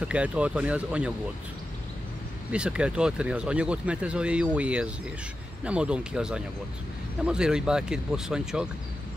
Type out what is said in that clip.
Kell tartani az anyagot. Vissza kell tartani az anyagot, mert ez olyan jó érzés. Nem adom ki az anyagot. Nem azért, hogy bárkit bosszantsak,